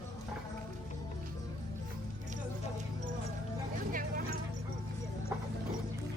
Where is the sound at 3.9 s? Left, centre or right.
Right.